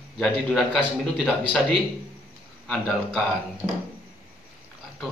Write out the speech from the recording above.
Jadi durian Kasmir itu tidak bisa diandalkan. Aduh.